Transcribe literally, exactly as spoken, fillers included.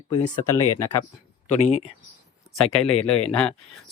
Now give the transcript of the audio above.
ปืนสแตนเลสนะครับ ตัวนี้ ใส่ไกเลสเลยนะฮะ